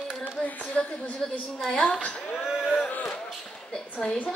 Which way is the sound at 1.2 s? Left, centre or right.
Centre.